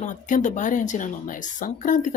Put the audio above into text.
అత్యంత భారీ అంచనాలు ఉన్నాయి. సంక్రాంతి.